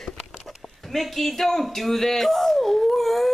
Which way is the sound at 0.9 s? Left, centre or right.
Centre.